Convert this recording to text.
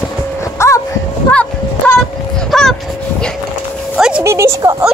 Hop, hop, hop, hop. Uç bibişko.